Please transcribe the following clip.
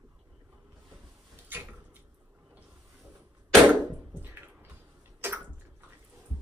(no speech)